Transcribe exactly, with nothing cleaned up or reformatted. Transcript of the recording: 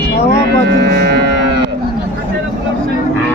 পঁয়ত্রিশ।